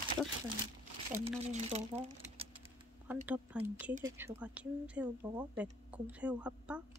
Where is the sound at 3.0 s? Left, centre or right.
Centre.